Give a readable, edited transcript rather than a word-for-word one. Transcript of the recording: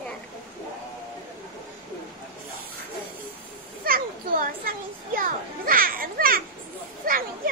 上左上右，不是不是，上右。